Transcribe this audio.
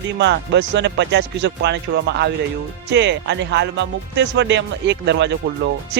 નદીમાં 250 ક્યુસેક પાણી છોડવામાં આવી રહ્યું છે અને હાલમાં મુક્તેશ્વર ડેમનો એક દરવાજો ખુલ્લો છે.